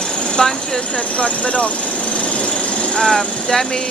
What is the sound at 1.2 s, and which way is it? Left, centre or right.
Speech, left.